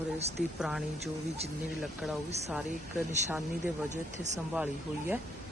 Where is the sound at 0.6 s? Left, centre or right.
Centre.